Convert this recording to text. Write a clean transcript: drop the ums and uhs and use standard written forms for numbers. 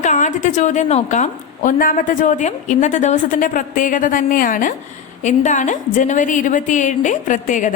ആദ്യത്തെ ചോദ്യം നോക്കാം. ഒന്നാമത്തെ ചോദ്യം ഇന്നത്തെ ദിവസത്തിന്റെ പ്രത്യേകത തന്നെയാണ്. എന്താണ് ജനുവരി 27-ന്റെ പ്രത്യേകത?